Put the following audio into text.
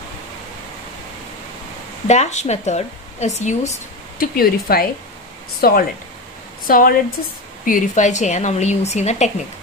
Dash method is used to purify solid. Solids purify ചെയ്യാൻ നമ്മൾ use ചെയ്യുന്ന technique.